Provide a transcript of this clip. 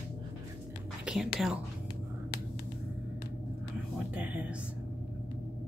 I can't tell. I don't know what that is.